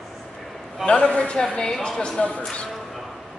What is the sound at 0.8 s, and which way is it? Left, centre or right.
A man's voice, left.